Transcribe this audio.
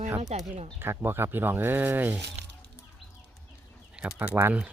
ครับ มาจ้ะพี่น้อง คักบ่ครับพี่น้องเอ้ย ครับผักหวาน